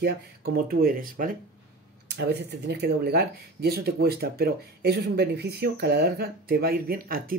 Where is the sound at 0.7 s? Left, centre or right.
Right.